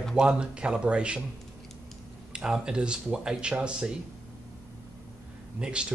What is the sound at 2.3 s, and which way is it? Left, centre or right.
Speech, centre.